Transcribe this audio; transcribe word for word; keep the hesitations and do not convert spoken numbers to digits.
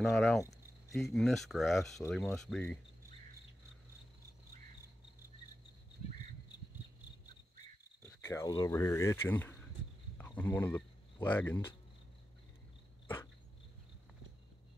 Not out eating this grass, so they must be. This cow's over here itching on one of the wagons.